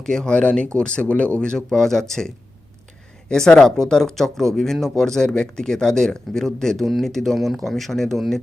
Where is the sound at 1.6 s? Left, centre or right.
Centre.